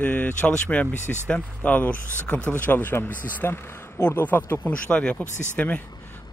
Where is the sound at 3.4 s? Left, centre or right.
Left; by 5.5 s centre.